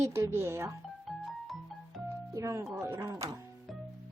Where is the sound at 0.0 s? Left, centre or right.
Right.